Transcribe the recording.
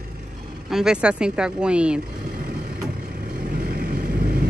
Vamos ver se a cinta aguenta.